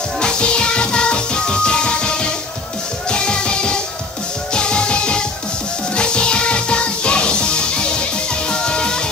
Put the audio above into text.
マキアートキャラメルキャラメルキャラメルマキアート。